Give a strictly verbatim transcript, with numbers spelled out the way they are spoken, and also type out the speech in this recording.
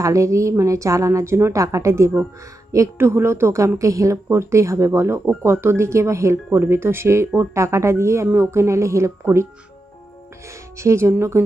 চালেরই মানে চাল আনার জন্য টাকাটা দেবো। একটু হলেও তো ওকে আমাকে হেল্প করতেই হবে বলো, ও কত দিকে বা হেল্প করবে, তো সে ওর টাকাটা দিয়ে আমি ওকে নাহলে হেল্প করি, সেই জন্য কিন্তু।